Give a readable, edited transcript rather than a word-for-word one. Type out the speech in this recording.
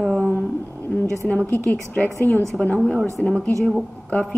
जो सिनामकी के एक्सट्रैक्ट्स हैं ये उनसे बना हुआ है और सिनामकी जो है वो काफ़ी।